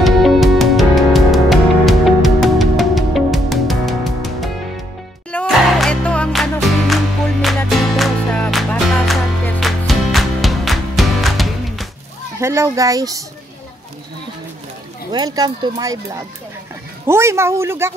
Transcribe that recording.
Hello, ito ang swimming pool nila dito sa Batasan, Quezon City. Hello guys. Welcome to my vlog. Huy, mahulog ako.